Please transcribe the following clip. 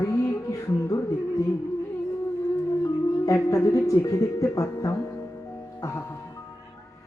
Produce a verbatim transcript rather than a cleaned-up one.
কি সুন্দর দেখতে, একটা যদি চেখে দেখতে পারতাম। আহা।